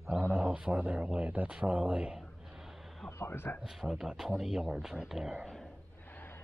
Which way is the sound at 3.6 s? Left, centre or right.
Centre.